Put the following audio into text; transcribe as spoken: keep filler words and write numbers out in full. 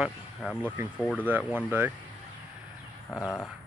I'm looking forward to that one day. Uh,